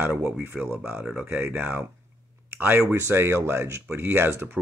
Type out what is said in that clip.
Matter what we feel about it, okay? Now, I always say alleged, but he has the proof.